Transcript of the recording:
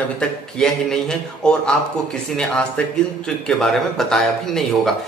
अभी तक किया ही नहीं है और आपको किसी ने आज तक इन ट्रिक के बारे में बताया भी नहीं होगा।